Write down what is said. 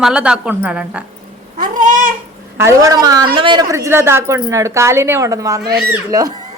మళ్ళీ దాక్కుంటున్నాడంట. అది కూడా మా అందమైన ఫ్రిడ్జ్ లో దాక్కుంటున్నాడు. ఖాళీనే ఉండదు మా అందమైన ఫ్రిడ్జ్ లో.